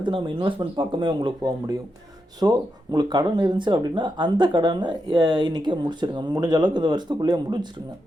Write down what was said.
நம்ம இன்வெஸ்ட்மெண்ட் பக்கமே உங்களுக்கு போக முடியும். ஸோ உங்களுக்கு கடன் இருந்துச்சு அப்படின்னா அந்த கடனை இன்றைக்கே முடிச்சிடுங்க. முடிஞ்ச அளவுக்கு இந்த வருஷத்துக்குள்ளேயே முடிச்சிடுங்க.